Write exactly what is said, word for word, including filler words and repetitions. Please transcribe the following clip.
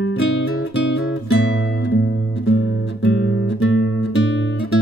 (no speech)